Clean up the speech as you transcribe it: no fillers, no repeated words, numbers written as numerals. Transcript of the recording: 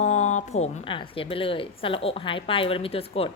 ผมอ่ะเขียนไปเลยสระโอหายไปเวลามีตัวสะกด